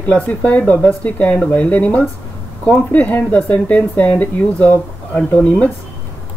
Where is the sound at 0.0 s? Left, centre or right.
Left.